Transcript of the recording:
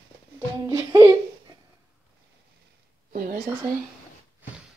Dangerous. Wait, what does that say?